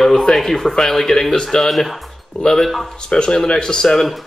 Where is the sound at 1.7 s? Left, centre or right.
Centre.